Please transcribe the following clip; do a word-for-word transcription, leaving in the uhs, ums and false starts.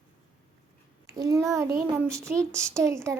ಇಲ್ಲಿ ನೋಡಿ, ನಮ್ಮ ಸ್ಟ್ರೀಟ್ ಸ್ಟೈಲ್ ಥರ.